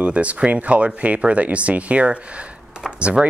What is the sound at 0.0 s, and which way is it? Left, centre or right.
Speech, right.